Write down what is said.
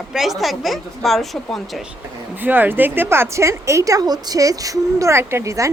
Price থাকবে 1250। Viewers দেখতে পাচ্ছেন এইটা হচ্ছে সুন্দর একটা ডিজাইন।